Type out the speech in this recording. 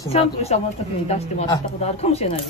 シャンプーした時に出してもらったことあるかもしれない。